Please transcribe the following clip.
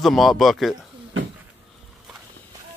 The mop bucket.